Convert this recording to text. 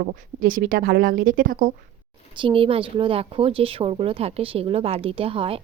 রেসিপিটা ভালো লাগলে দেখতে থাকো। চিংড়ি মাছগুলো দেখো, যে সরগুলো থাকে সেগুলো বাদ দিতে হয়।